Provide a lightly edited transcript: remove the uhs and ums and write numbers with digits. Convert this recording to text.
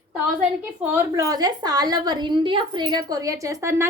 1000కి 4 blouses all over India ఫ్రీగా courier చేస్తాను.